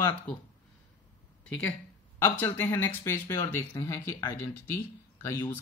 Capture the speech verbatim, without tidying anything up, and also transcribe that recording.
बात को, ठीक है। अब चलते हैं नेक्स्ट पेज पे और देखते हैं कि आइडेंटिटी का यूज।